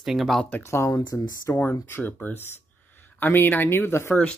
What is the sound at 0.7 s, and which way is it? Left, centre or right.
Speech, left.